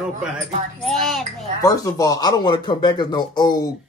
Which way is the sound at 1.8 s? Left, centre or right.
Centre.